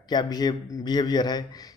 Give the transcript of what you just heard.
क्या बिहेवियर है।